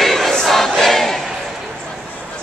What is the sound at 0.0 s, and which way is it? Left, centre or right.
Choir, centre.